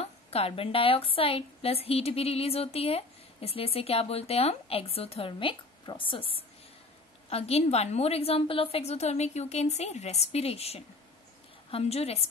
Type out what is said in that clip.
Carbon dioxide plus heat भी release होती है, इसलिए इसे क्या बोलते हैं हम? Exothermic process. Again one more example of exothermic you can say respiration. हम जो